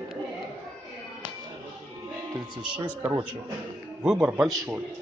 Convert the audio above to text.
36. Короче, выбор большой.